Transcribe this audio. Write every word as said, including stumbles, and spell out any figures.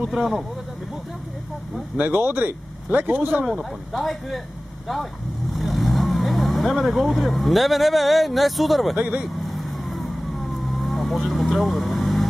Му трябва много. Не го удри. Лекичко само напъни. Давай, къде? Давай. Не бе, не го удря. Не бе, не бе, е, не с удар бе. Беги, беги. А може да му трябва удар.